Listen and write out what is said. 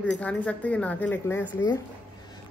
दिखा नहीं सकते, ये नहा के निकले हैं इसलिए।